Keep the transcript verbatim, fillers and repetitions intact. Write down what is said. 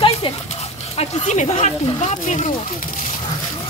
Kaiser, aquí sí me vas a tumbar, perro.